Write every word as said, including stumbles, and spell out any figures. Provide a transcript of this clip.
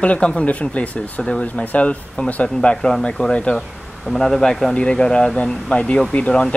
People have come from different places. So there was myself from a certain background, my co-writer from another background, Ire Gara, then my D O P, Doron.